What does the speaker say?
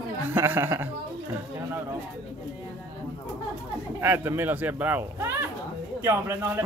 Es una broma. Este Milo sí es bravo. Tío, hombre, no le